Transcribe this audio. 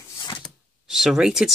Serrated